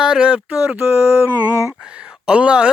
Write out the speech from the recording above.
Verip durdum. Allah.